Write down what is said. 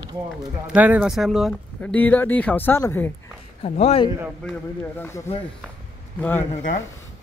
Đây đây vào xem luôn. Đi đã đi khảo sát là phải hẳn hoi. Bây giờ đang cho thuê. Vâng. Hàng tháng.